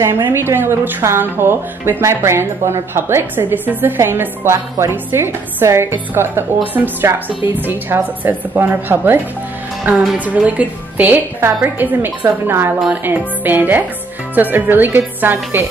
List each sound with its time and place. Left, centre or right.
0.2 s a woman's voice: right